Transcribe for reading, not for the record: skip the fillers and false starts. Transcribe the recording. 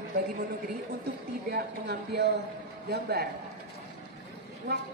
Bagi Monogri untuk tidak mengambil gambar.